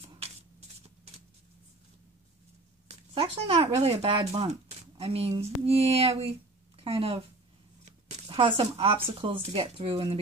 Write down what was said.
It's actually not really a bad month. I mean, yeah, we kind of have some obstacles to get through in the